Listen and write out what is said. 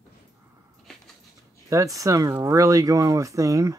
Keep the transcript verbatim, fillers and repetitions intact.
That's some really going with theme.